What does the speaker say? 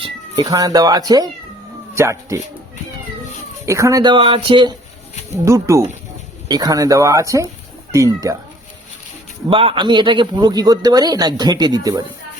এখানে দেওয়া আছে চারটে, এখানে দেওয়া আছে দুটো, এখানে দেওয়া আছে তিনটা। বা আমি এটাকে পুরো কি করতে পারি না ঘেঁটে দিতে পারি।